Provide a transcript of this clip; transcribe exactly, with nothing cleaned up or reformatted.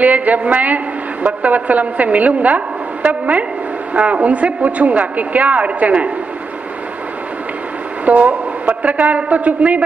जब मैं भक्तवत्सलम से मिलूंगा तब मैं उनसे पूछूंगा कि क्या अड़चन है। तो पत्रकार तो चुप नहीं।